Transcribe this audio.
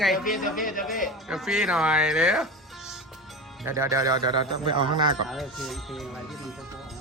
ไง เซลฟี่เซลฟี่เซลฟี่ เซลฟี่หน่อยเร็ว เดี๋ยวต้องไปเอาข้างหน้าก่อน อะไรเพลงอะไรที่มันเพราะๆ